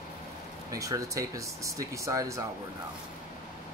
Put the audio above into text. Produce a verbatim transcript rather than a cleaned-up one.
Make sure the tape is, the sticky side is outward now.